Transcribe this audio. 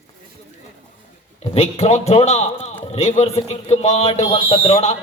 Vikrant Drona reverse kick ಮಾಡುವಂತ ದ್ರೋಣ.